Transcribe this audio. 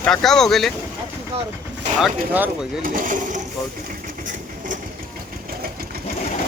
काका भाव गेले? 806 रुपये गेले. पावती.